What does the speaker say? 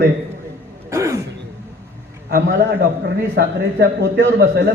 आम्हाला डॉक्टरनी साखरेच्या पोत्यावर बसायला.